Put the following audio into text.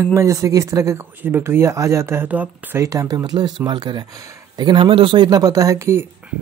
में जैसे कि इस तरह का कोई बैक्टीरिया आ जाता है तो आप सही टाइम पे मतलब इस्तेमाल करें। लेकिन हमें दोस्तों इतना पता है कि।